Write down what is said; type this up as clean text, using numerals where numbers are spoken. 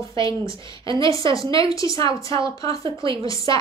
things. And this says, notice how telepathically receptive